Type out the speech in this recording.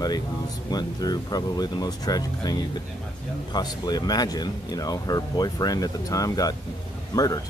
Who's went through probably the most tragic thing you could possibly imagine. You know, her boyfriend at the time got murdered.